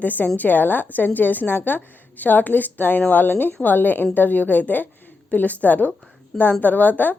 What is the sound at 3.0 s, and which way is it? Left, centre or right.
Speech, left.